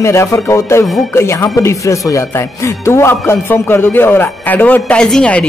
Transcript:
में रेफर का होता है वो यहाँ पर रिफ्रेश हो जाता है, तो वो आप कंफर्म कर दोगे। और एडवर्टाइजिंग आईडी।